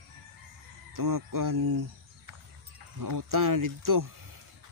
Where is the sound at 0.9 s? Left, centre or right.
Right.